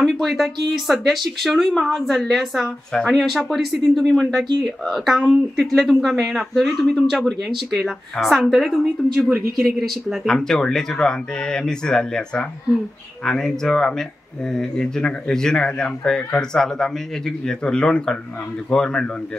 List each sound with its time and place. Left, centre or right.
0.0 s speech: centre
10.2 s speech: centre